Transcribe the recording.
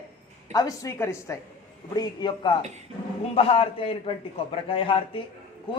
అవి స్వీకరిస్తాయి. ఇప్పుడు ఈ యొక్క కుంభహారతి అయినటువంటి కొబ్బరికాయ హారతి,